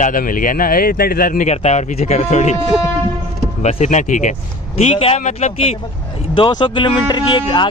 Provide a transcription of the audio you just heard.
ज़्यादा मिल गया ना। अरे इतना डिजर्व नहीं करता है, और पीछे करो थोड़ी, बस इतना ठीक है। ठीक है, मतलब कि 200 किलोमीटर की एक।